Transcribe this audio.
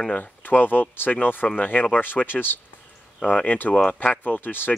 The 12 volt signal from the handlebar switches into a pack voltage signal.